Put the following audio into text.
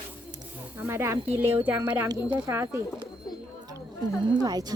เอามาดามกินเร็วจัง มาดามกินช้าๆสิ หลายชิ้น